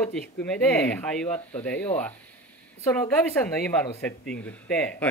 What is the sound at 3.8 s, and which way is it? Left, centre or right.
Speech, centre.